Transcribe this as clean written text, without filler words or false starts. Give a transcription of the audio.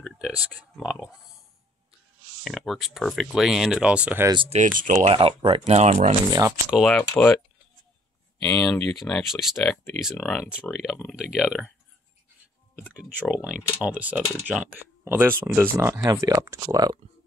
Wonderdisk model. And it works perfectly, and it also has digital out. Right now I'm running the optical output, and you can actually stack these and run three of them together with the control link and all this other junk. Well, this one does not have the optical out.